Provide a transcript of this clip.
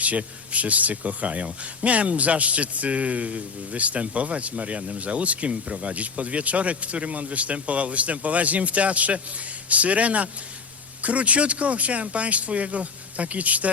Się wszyscy kochają. Miałem zaszczyt występować z Marianem Załuckim, prowadzić podwieczorek, w którym on występował, występować z nim w teatrze Syrena. Króciutko chciałem Państwu jego taki